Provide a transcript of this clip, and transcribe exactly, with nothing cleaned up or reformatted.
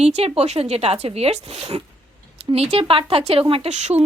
নিচের পোর্শন যেটা আছে ভিউয়ার্স, নিচের পার্ট থাকছে এরকম একটা সুন্দর।